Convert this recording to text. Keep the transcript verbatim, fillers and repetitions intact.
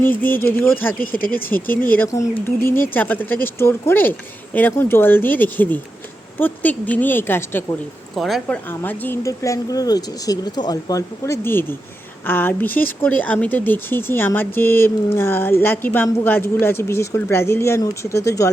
দিয়ে যদিও থাকে সেটাকে ছেঁকে নিয়ে এরকম দুদিনের চা পাতাটাকে স্টোর করে এরকম জল দিয়ে রেখে দিই। প্রত্যেক দিনই এই কাজটা করি। করার পর আমার যে ইনডোর প্ল্যান্টগুলো রয়েছে সেগুলো তো অল্প অল্প করে দিয়ে দিই। আর বিশেষ করে আমি তো দেখিয়েছি আমার যে লাকি বাম্বু গাছগুলো আছে, বিশেষ করে ব্রাজিলিয়ান উড, সেটা তো জল।